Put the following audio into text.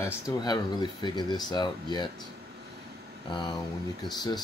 I still haven't really figured this out yet. When you consist